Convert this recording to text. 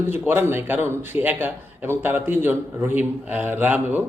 কিছু করার নাই, কারণ সে একা এবং তারা তিনজন, রহিম, রাম এবং